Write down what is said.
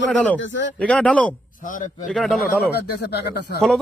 এখানে ঢালো, এখানে ঢালো, এখানে ঢালো, ঢালো। খোলো।